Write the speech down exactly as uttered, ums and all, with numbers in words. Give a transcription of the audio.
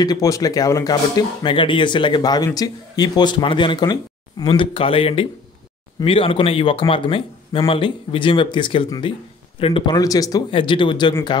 పోస్టులే కేవలం కాబట్టి మెగా డిఎస్సీలాగే భావించి ఈ పోస్ట్ మనది అనుకుని ముందుకు కాలేయండి. మీరు అనుకున్న ఈ ఒక్క మార్గమే మిమ్మల్ని విజయం వైపు తీసుకెళ్తుంది. రెండు పనులు చేస్తూ ఎస్జిటి ఉద్యోగం కావాలి.